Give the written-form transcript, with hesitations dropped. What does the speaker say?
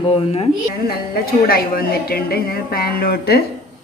പോകുന്നു. നല്ല ചൂടായി വന്നിട്ടുണ്ട്. ഞാൻ പാനിലോട്ട്.